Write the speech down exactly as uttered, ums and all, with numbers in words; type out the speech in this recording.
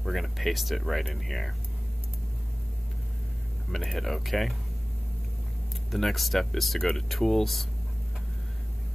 We're gonna paste it right in here. I'm gonna hit okay. The next step is to go to Tools,